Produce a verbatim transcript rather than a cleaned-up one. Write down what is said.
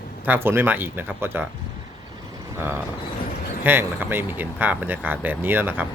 ถ้าฝนไม่มาอีกนะครับ ก็จะ เอ่อ แห้งนะครับ ไม่มีเห็นภาพบรรยากาศแบบนี้แล้วนะครับ